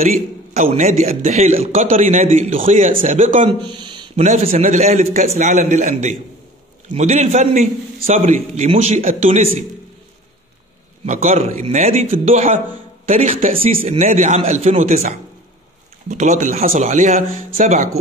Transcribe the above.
فريق أو نادي الدحيل القطري، نادي لخيا سابقا، منافس النادي الأهلي في كأس العالم للأندية. المدير الفني صبري لموشي التونسي. مقر النادي في الدوحة. تاريخ تأسيس النادي عام 2009. البطولات اللي حصلوا عليها 7.